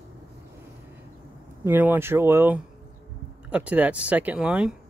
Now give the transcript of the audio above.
You're going to want your oil up to that second line.